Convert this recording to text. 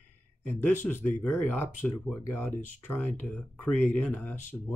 And this is the very opposite of what God is trying to create in us and